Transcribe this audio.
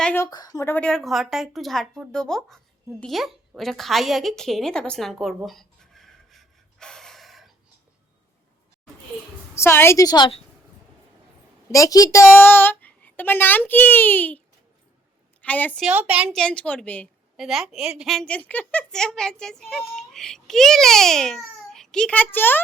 যাই হোক, মোটামুটি এবার ঘরটা একটু ঝাড়ফুড় দেবো, দিয়ে ওটা খাই আগে, খেয়ে নিয়ে তারপর স্নান করবো। সরাই তুই সর, দেখি তো তোমার নাম কি? হ্যাঁ, সেও প্যান্ট চেঞ্জ করবে। দেখ, এ প্যান্ট চেঞ্জ করবে, সেও প্যান্ট চেঞ্জ করবে। কি লে, কি খাচ্ছ?